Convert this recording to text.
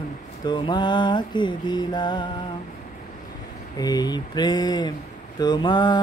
তোমাকে দিলাম, এই প্রেম তোমা।